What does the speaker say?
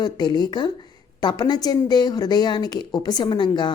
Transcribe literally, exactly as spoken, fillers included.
తెలియక తపన చెందే హృదయానికి ఉపశమనంగా.